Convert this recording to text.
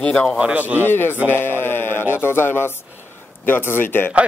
議なお話、いいですね。ありがとうございます。では続いて。はい。